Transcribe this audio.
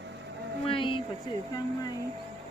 ใหม่ก็ซื้อเครื่องใหม่